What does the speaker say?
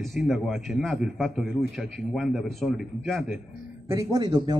Il sindaco ha accennato il fatto che lui ha 50 persone rifugiate per i quali dobbiamo